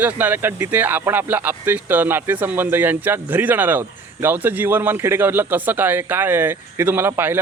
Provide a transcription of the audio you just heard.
असणार आहे, कारण तिथे आपण आपल्या आप्तेष्ट नातेसंबंध यांच्या घरी जाणार आहोत. गावचं जीवनमान खेडेगावातलं कसं काय आहे, काय आहे ते तुम्हाला पाहायला.